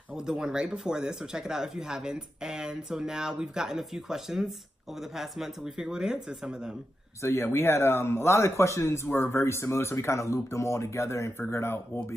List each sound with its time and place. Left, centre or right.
0.1 s speech: centre
7.2 s speech: left